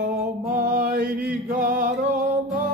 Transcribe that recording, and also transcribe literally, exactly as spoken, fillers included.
Almighty God, Almighty.